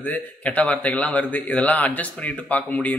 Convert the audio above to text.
கெட்ட வார்த்தைகள்லாம் வருது. இதெல்லாம் அட்ஜஸ்ட் பண்ணிட்டு பார்க்க முடியும்.